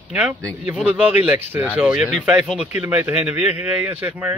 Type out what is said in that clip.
Ja? Denk ik. Je vond het wel relaxed zo. Je hebt nu 500 kilometer heen en weer gereden, zeg maar.